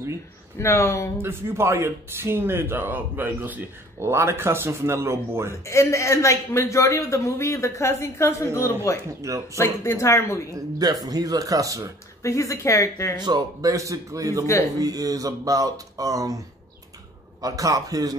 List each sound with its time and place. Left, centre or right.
0.6 s a man's voice: left
1.2 s speech: right
5.7 s a man's voice: left
9.2 s speech: right
9.6 s a man's voice: left
10.5 s speech: right
12.2 s a man's voice: left
13.2 s speech: right
17.4 s speech: right